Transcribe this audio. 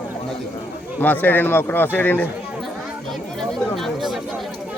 మా సైడ్ అండి, మా క్రాస్ సైడ్ అండి.